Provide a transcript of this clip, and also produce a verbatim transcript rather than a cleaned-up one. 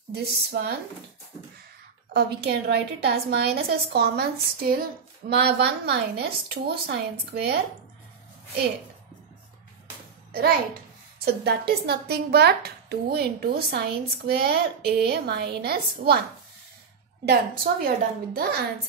This one, uh, we can write it as minus is common still, my one minus two sine square A, right? So that is nothing but two into sine square A minus one. Done. So we are done with the answer.